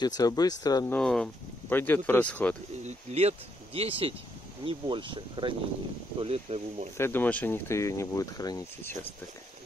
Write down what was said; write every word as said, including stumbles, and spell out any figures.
Быстро, но пойдет в расход. Лет десять, не больше, хранения туалетной бумаги. Я думаю, что никто ее не будет хранить сейчас так.